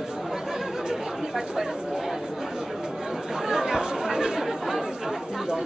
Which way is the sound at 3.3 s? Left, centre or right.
Centre.